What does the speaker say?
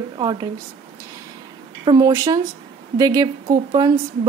Orderings. Promotions, they give coupons,